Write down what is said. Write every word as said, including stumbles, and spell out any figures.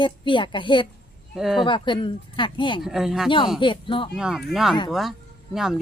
เฮ็ดเวียกก็เฮ็ด เออ เพราะว่าเพิ่นฮักแฮง เออฮัก ยอมเฮ็ดเนาะ ยอมยอมตัวยอม.